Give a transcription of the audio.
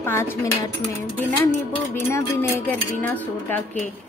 5 minute में, बिना नींबू, बिना विनेगर, बिना सोडा के।